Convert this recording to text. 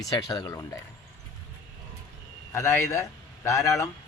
സവിശേഷതകളുണ്ട്. അതായത് ധാരാളം